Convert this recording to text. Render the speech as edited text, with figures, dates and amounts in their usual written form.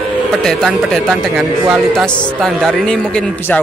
Pedetan-pedetan dengan kualitas standar ini mungkin bisa